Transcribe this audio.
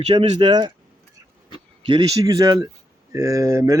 Ülkemizde gelişi güzel.